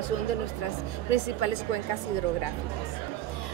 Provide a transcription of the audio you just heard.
De nuestras principales cuencas hidrográficas.